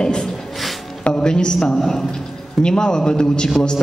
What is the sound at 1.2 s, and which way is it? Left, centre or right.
Speech, left.